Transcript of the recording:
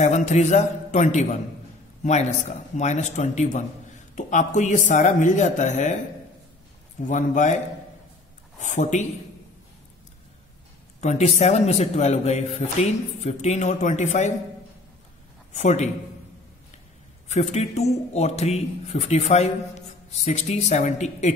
7 3 ज़ा 21, माइनस का माइनस 21। तो आपको ये सारा मिल जाता है 1/40। 27 में से 12 गए 15, 15 और 25 40, 52 और 3 55, 60, 70, 80।